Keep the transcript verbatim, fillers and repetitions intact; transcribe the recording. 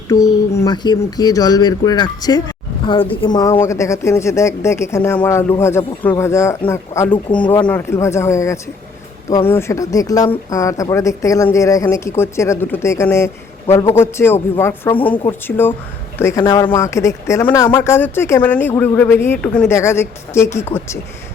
একটু মাখিয়ে মুখিয়ে জল বের করে রাখছে। আর ওদিকে মা আমাকে দেখাতে এনেছে, দেখ দেখ এখানে আমার আলু ভাজা, পটল ভাজা, না আলু কুমড়ো আর নারকেল ভাজা হয়ে গেছে। তো আমিও সেটা দেখলাম। আর তারপরে দেখতে গেলাম যে এরা এখানে কি করছে। এরা দুটোতে এখানে গল্প করছে, অভি work from home করছিল। তো এখানে আমার মাকে দেখতে এলাম। মানে আমার কাজ হচ্ছে ক্যামেরা নিয়ে ঘুরে ঘুরে বেরিয়ে একটুখানি দেখা যে কে কী করছে।